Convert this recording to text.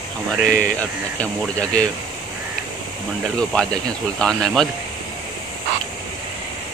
हमारे अल्पसंख्यक मोर्चा के मंडल के उपाध्यक्ष हैं सुल्तान अहमद।